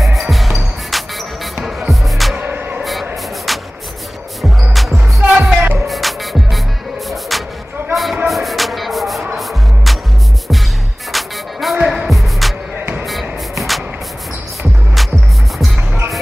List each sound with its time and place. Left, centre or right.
0.0 s music: centre
2.3 s music: right
2.8 s spray: centre
4.4 s music: centre
4.9 s music: centre
5.8 s music: centre
7.9 s a sound: centre
8.3 s music: centre
11.1 s music: centre